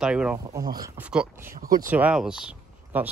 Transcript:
Day when I've got 2 hours. That's.